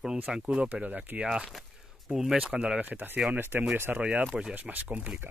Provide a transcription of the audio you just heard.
Con un zancudo, pero de aquí a un mes, cuando la vegetación esté muy desarrollada, pues ya es más complicado.